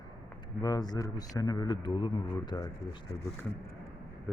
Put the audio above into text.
Bazıları bu sene böyle dolu mu vurdu arkadaşlar? Bakın.